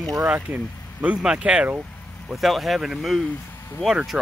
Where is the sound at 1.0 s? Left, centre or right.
Centre.